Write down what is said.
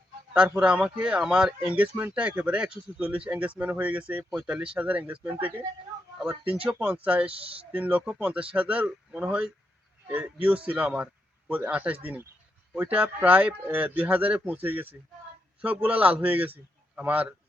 তারপরে আমাকে আমার এঙ্গেজমেন্টটা একেবারে 146 এঙ্গেজমেন্ট হয়ে গেছে, 45,000 এঙ্গেজমেন্ট থেকে আবার 350, 3,50,000 মনে হয় ভিউজ ছিল আমার 28 দিনই, ওইটা প্রায় 2000-এ পৌঁছে গেছে, সবগুলো লাল হয়ে গেছে আমার।